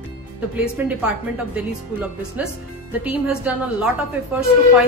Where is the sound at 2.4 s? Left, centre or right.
Centre.